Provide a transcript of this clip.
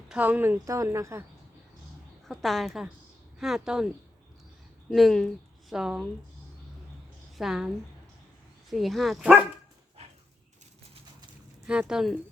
ทองหนึ่งต้นนะคะ เขาตายค่ะ ห้าต้น หนึ่ง สอง สาม สี่ ห้าต้น ห้าต้น